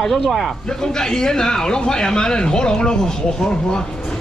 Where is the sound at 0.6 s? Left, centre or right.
Centre.